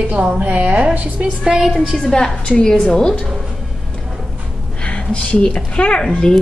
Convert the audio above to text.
Long hair. She's been spayed and she's about 2 years old. And she apparently